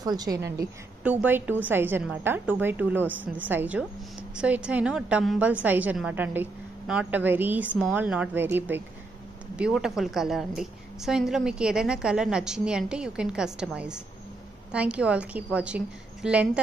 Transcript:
Full chain అండి, 2 by 2 size అనమాట. 2 by 2లో వస్తుంది size. So it's tumble size అనమాట అండి. Not very small, not very big. Beautiful colour అండి. సో ఇందులో మీకు ఏదైనా కలర్ నచ్చింది అంటే you can customize. Thank you all, keep watching. Length.